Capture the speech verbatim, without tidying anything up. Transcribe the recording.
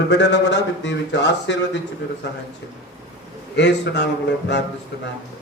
బిడ్డలు కూడా మీరు దీవించి, ఆశీర్వదించి, మీరు సహాయం చేయండి. ఏసు నామములో ప్రార్థిస్తున్నాము.